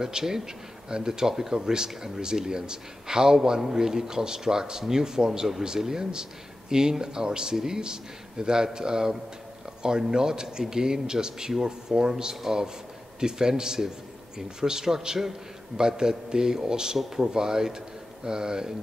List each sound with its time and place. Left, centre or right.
0.0 s speech: centre